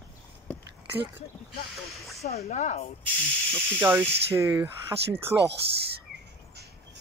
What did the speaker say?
Click. That noise is so loud. Off he goes to Hatton Cross.